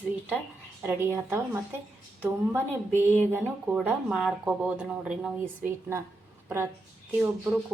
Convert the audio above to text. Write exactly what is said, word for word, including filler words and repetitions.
Sweet ready ಆಗ್ತಾವೆ. ಮತ್ತು ತುಂಬಾ ಬೇಗನೂ ಕೂಡ ಮಾಡ್ಕೋಬೋದು ನೋಡ್ರಿ ನಾವು ಈ ಸ್ವೀಟ್ನ ಪ್ರತಿಯೊಬ್ಬರು.